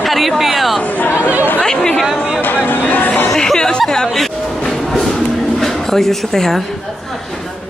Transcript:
How do you feel? I feel happy. Oh, is this what they have?